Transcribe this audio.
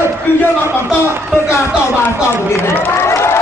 គឺយើងអត់បន្តធ្វើការតវ៉ាតទៅទៀតទេ។